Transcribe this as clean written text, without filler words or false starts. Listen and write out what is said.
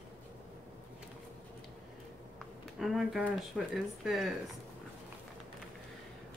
Oh my gosh, what is this?